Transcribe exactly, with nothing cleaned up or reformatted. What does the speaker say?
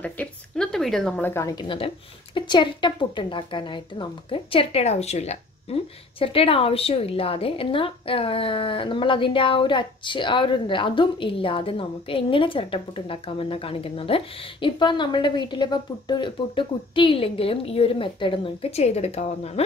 Tips. ഇന്നത്തെ video നമ്മൾ കാണിക്കുന്നത് ഇപ്പം ചിരട്ടപ്പുട്ടുണ്ടാക്കാനായിട്ട് നമുക്ക് ചിരട്ടയുടെ ആവശ്യമില്ല. ചിരട്ടയുടെ ആവശ്യമില്ലാതെ എന്നാൽ നമ്മളതിന്റെ ആ ഒരു അച്ച് ആ ഒരു അതും ഇല്ലാതെ നമുക്ക് എങ്ങനെ ചിരട്ടപ്പുട്ടുണ്ടാക്കാമെന്നാണ് കാണിക്കുന്നത്. ഇപ്പം നമ്മളുടെ വീട്ടിലിപ്പോൾ പുട്ട് പുട്ട് കുറ്റിയില്ലെങ്കിലും ഈ ഒരു മെത്തേഡ് നിങ്ങൾക്ക് ചെയ്തെടുക്കാവുന്നതാണ്.